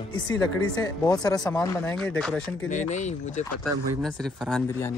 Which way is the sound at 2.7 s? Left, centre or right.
Left.